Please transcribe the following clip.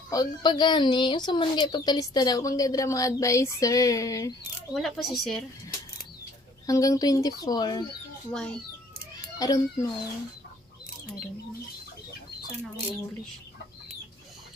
Wag pa gani. Unsa man kay pagpalista daw man drama advisor. Wala pa si sir. Hanggang 24. Why? I don't know. I don't know. Sana ako English.